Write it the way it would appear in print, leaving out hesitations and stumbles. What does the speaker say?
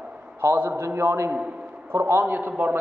Hozir dunyoning Qur'on yetib bormagan.